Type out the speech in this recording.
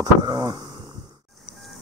Здорово.